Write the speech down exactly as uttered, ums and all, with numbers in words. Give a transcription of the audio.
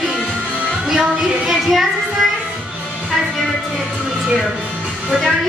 We all need it. And Jazzercise has given it to me too. Without you.